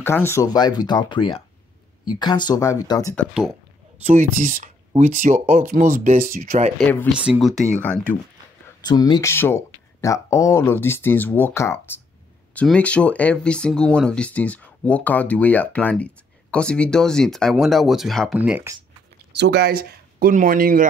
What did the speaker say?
Can't survive without prayer. You can't survive without it at all. So it is with your utmost best you try every single thing you can do to make sure that all of these things work out. To make sure every single one of these things work out the way you have planned it. Because if it doesn't, I wonder what will happen next. So guys, good morning, good